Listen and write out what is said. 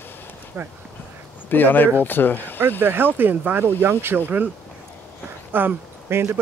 Right. Be unable to... Or they're healthy and vital young children.